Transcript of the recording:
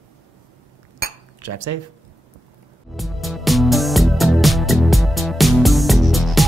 Drive safe.